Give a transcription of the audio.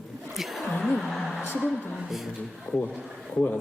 아니야, 시범도. 거울.